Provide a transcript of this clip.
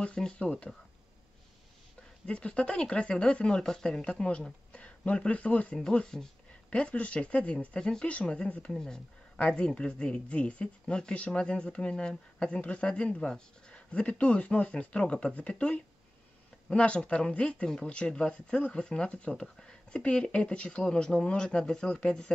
8. Здесь пустота некрасивая. Давайте 0 поставим, так можно. 0 плюс 8 – 8. 5 плюс 6 – 11. 1 пишем, 1 запоминаем. 1 плюс 9 – 10. 0 пишем, 1 запоминаем. 1 плюс 1 – 2. Запятую сносим строго под запятой. В нашем втором действии мы получили 20,18. Теперь это число нужно умножить на 2,5.